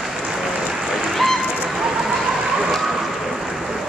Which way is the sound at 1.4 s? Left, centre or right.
Right.